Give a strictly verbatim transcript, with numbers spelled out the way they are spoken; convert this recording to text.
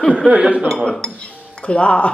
Jetzt nochmal. Klar.